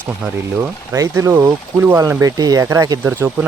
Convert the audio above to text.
వీళ్ళు. రైతులు కూలి వాళ్ళని పెట్టి ఎకరాకి ఇద్దరు చొప్పున.